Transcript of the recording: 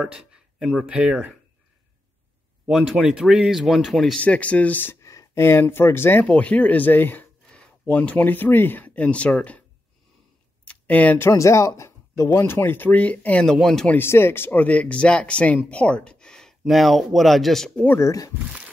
And repair. 123s, 126s, and for example, here is a 123 insert. And it turns out the 123 and the 126 are the exact same part. Now, what I just ordered